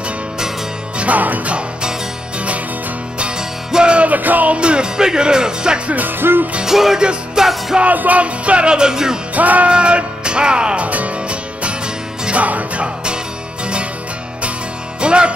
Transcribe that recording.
Chi Chi. Well, they call me a bigot and a sexist too. Well, I guess that's 'cause I'm better than you. Hi, Chi. Chi Chi. Well, I